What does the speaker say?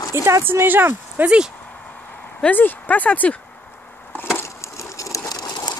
Il est en dessous de mes jambes. Vas-y. Vas-y, passe en dessous.